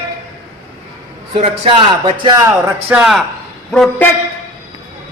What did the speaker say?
सुरक्षा, बचाव, रक्षा, प्रोटेक्ट.